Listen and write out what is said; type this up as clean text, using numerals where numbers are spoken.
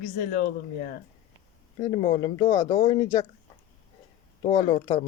Güzel oğlum ya. Benim oğlum doğada oynayacak. Doğal ortam.